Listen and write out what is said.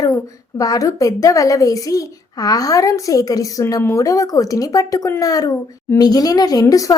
వారు పెద్ద వల వేసి ఆహారం సేకరిస్తున్న మూడవ కోతిని పట్టుకున్నారు. మిగిలిన రెండు.